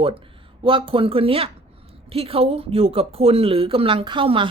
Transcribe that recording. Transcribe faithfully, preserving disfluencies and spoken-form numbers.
ด ว่าคนคนนี้ ที่เขาอยู่กับคุณหรือกำลังเข้ามา